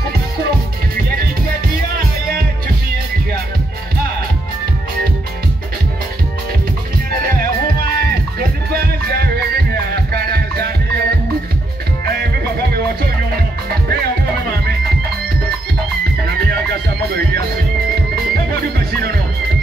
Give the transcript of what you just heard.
Koro yɛde twadua a yɛatumi atua a. Ɛyɛ me papa wei wɔtɔ nnwom no na yɛ ɔmo me maame na me ankasa maba wiase. Papa du bɛsi no.